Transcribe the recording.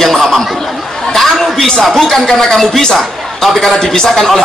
Yang Maha Mampu. Kamu bisa bukan karena kamu bisa, tapi karena dibisakan oleh.